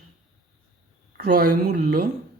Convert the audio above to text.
ক্রয় মূল্য।